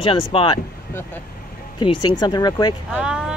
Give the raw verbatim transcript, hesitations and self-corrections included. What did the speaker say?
You on the spot. Can you sing something real quick? Uh,